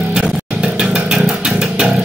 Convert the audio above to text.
(no speech)